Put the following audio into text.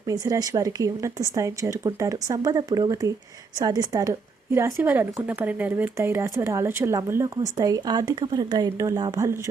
మేషరాశి వారికి ఉన్నత స్థాయిని చేరుకుంటారు. సంపద పురోగతి సాధిస్తారు. ఈ రాశి వారు అనుకున్న పని నెరవేరుతాయి. ఈ రాశి వారి ఆలోచనలు అమల్లోకి వస్తాయి. ఆర్థిక పరంగా ఎన్నో లాభాలను.